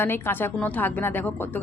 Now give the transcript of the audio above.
নেই, কাঁচা কোনো থাকবে না। দেখো কত।